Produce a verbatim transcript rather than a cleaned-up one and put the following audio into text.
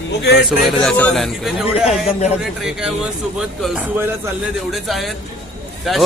कळसुबाईला जायचा प्लॅन केला. जेवढे आहेत तेवढे ट्रेक सोबत कळसुबाईला चालले तेवढेच आहेत.